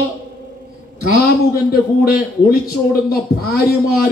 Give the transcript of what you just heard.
കാമുകന്റെ കൂടെ ഒളിച്ചോടുന്ന ഭാര്യമാർ.